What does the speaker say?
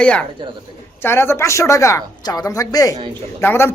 ভাইয়া? 4500 টাকা। 4500 টাকা চাওয়া দাম থাকবে? হ্যাঁ, ইনশাল্লাহ। দাম।